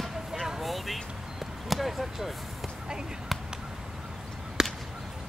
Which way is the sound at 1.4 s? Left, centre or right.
Centre.